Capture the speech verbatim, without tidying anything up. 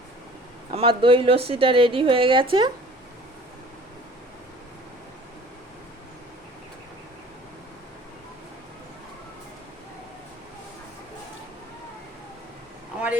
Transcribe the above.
আমার দই লস্যিটা রেডি হয়ে গেছে। আমার।